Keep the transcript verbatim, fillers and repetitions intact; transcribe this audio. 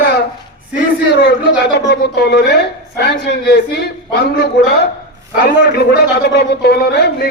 CC రోడ్లు గత ప్రభుత్వంలోనే శాంక్షన్ చేసి పనులు కూడా, కల్వర్ట్లు కూడా గత ప్రభుత్వంలోనే.